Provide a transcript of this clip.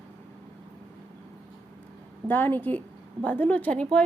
దానికి బదులు చనిపోయిన.